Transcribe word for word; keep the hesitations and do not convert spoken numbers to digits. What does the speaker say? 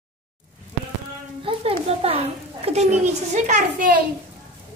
Has vist, papà, que també vist la cárcel.